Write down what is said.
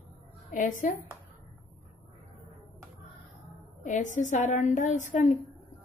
ऐसे ऐसे सारा अंडा इसका।